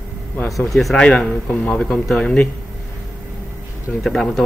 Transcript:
បាទសូមអធិស្ឋានបាទកុំមកពីកុំព្យូទ័រខ្ញុំនេះយើងចាប់ដើមបន្ត។